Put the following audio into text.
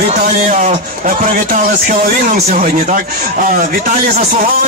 Віталія привітали з Хеллоуіном сьогодні, так? Віталій заслуговує.